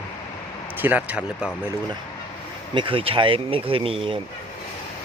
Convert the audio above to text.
ที่ลาดชันหรือเปล่าไม่รู้นะ ไม่เคยใช้ไม่เคยมีครับ